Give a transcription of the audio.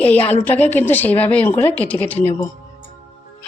এই আলুটাকেও কিন্তু সেইভাবে এরকম করে কেটে কেটে নেব।